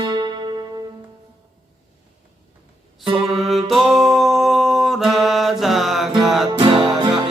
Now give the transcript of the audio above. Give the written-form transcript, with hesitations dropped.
솔, 도, 라, 자가, 자가.